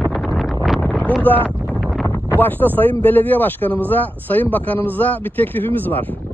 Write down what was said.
Burada başta Sayın Belediye Başkanımıza, Sayın Bakanımıza bir teklifimiz var.